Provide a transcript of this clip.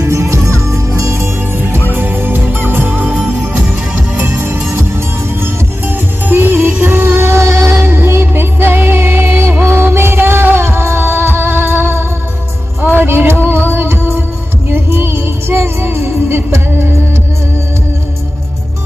तेरे कंधे पे सर हो मेरा और रो लूं यूं ही चंद पल।